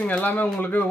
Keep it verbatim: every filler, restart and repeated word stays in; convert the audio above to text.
எல்லாமே உங்களுக்கு.